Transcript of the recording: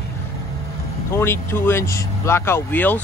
22-inch blackout wheels.